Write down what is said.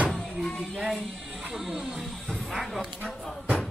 Ibibigay.